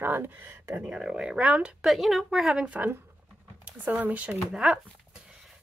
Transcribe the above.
On than the other way around, but you know, we're having fun. So let me show you that.